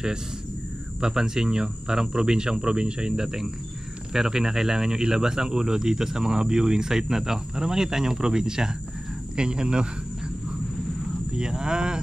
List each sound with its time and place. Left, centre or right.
1.0 s speech: centre
11.3 s speech: centre